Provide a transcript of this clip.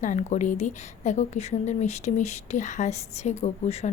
স্নান করিয়ে দিই। দেখো কি সুন্দর মিষ্টি মিষ্টি হাসছে গোপুসোনা।